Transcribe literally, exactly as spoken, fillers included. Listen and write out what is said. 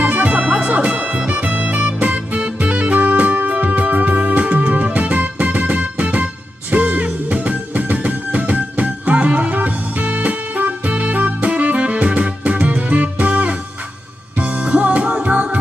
다시 한번 박수.